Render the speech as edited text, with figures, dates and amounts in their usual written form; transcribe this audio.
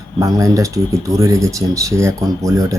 বাংলা ইন্ডাস্ট্রিকে ধরে রেখেছেন, সে এখন বলিউডের।